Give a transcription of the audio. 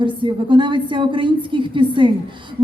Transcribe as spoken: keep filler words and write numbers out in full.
Виконавиця українських пісень.